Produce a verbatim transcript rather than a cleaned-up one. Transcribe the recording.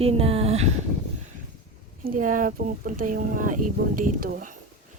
Hindi na hindi na pumupunta yung mga ibon dito.